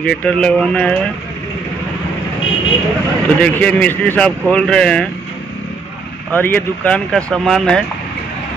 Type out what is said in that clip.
गेटर लगवाना है। तो देखिए मिस्त्री साहब खोल रहे हैं और ये दुकान का सामान है।